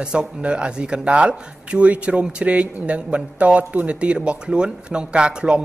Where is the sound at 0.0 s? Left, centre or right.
Centre.